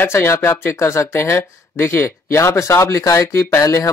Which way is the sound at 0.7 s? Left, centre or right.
Left.